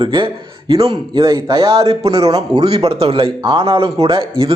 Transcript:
இருக்கு. இன்னும் இதை தயாரிப்பு நிறுவனம் உறுதிப்படுத்தவில்லை. ஆனாலும் கூட இது.